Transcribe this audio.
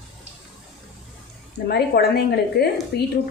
இந்த மாதிரி குழந்தைங்களுக்கு பீட்ரூட்.